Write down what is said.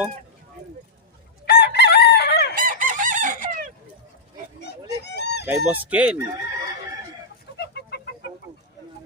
Kay Boss Ken.